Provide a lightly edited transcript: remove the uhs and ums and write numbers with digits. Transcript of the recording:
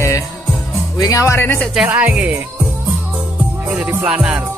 Wingi awak rene sik CLA iki. Iki jadi planar.